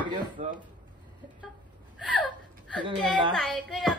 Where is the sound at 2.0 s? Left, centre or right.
Centre.